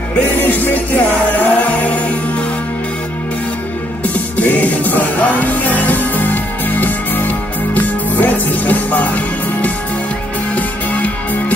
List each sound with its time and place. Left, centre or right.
0.4 s music: left
4.0 s music: left